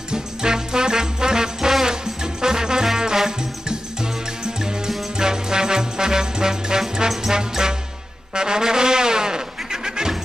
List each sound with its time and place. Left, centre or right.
0.1 s music: right
8.4 s trombone: right